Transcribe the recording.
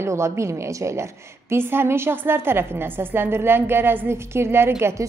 Ola bilməyəcəklər. Biz həmin şəxslər tərəfindən səsləndirilən qərəzli fikirləri qəti.